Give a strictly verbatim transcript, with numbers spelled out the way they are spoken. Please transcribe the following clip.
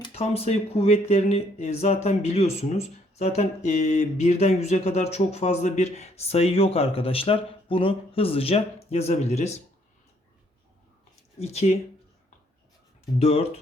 Tam sayı kuvvetlerini zaten biliyorsunuz. Zaten birden yüze kadar çok fazla bir sayı yok arkadaşlar. Bunu hızlıca yazabiliriz. iki, dört,